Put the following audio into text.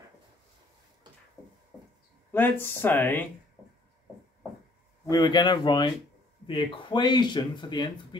Let's say we were going to write the equation for the enthalpy